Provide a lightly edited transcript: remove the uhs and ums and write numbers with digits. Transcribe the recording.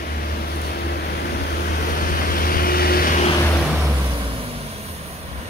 (no speech)